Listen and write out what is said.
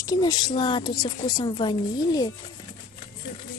Нашла тут со вкусом ванили.